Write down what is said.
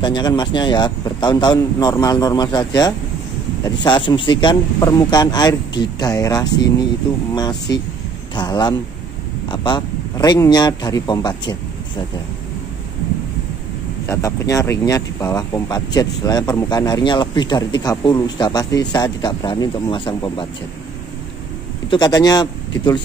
Tanyakan masnya ya, bertahun-tahun normal-normal saja. Jadi saya asumsikan permukaan air di daerah sini itu masih dalam ringnya dari pompa jet saja. Saya takutnya ringnya di bawah pompa jet, selain permukaan airnya lebih dari 30, sudah pasti saya tidak berani untuk memasang pompa jet. Itu katanya ditulis.